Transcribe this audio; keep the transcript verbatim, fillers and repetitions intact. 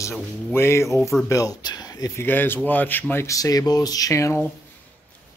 Way overbuilt. If you guys watch Mike Sabo's channel,